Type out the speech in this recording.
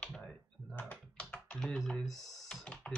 My analysis.